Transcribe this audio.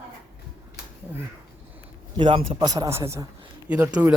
इथं आमचा पसारा असायचा. इथं टू व्हीलर.